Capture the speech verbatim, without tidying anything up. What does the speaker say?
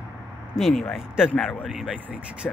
Anyway, it doesn't matter what anybody thinks except